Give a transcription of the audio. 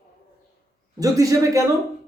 যুক্তি হিসেবে কেন?